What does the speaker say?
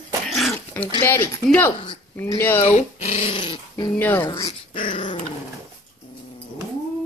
And Betty. No! No. No.